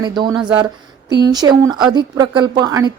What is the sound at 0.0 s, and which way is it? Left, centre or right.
Speech, centre.